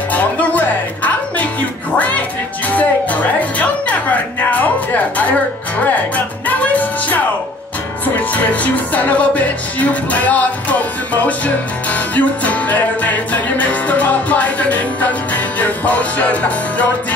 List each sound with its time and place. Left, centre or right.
0.1 s music: centre